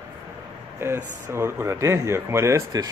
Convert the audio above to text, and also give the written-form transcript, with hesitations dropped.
Oder der hier, guck mal, der Esstisch.